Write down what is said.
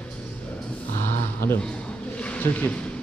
아, 아니요. 저렇게.